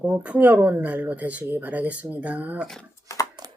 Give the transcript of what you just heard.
풍요로운 날로 되시기 바라겠습니다.